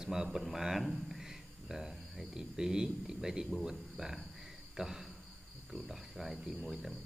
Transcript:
ស្មើប៉ុន្មានបាទហើយទី2ទី3ទី4បាទតោះគ្រូដោះស្រាយទី1តែ។